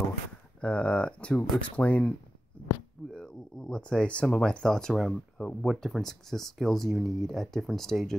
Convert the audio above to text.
To explain, let's say, some of my thoughts around what different skills you need at different stages.